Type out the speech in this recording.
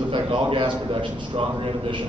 Affect all gas production, stronger inhibition.